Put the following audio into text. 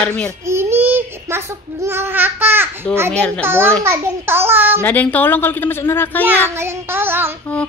Mir. Ini masuk neraka. Ada yang Tuh, Mir, nggak boleh. tolong, nggak ada yang tolong. Nggak ada yang tolong kalau kita masuk neraka ya. Nggak ada yang tolong. Oh.